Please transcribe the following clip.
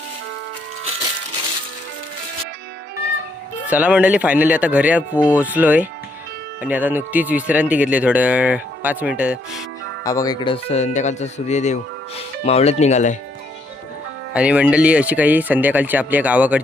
चला मंडळी, फायनली आता घरी पोहोचलोय आणि आता नुकतीच विश्रांती घेतली थोडं 5 मिनटं. हा बघा, इकडं संध्याकाळचा सूर्यदेव मावळत निघालाय. आणि मंडळी, अशी काही संध्याकाळची आपल्या गावाकडची.